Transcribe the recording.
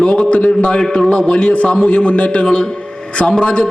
ലോകത്തിലുണ്ടായിട്ടുള്ള വലിയ സാമൂഹ്യ മുന്നേറ്റങ്ങൾ, സാമ്രാജ്യ.